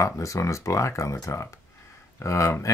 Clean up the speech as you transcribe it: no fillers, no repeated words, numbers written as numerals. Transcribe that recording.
This one is black on the top.